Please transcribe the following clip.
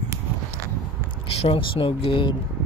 Trunk's no good.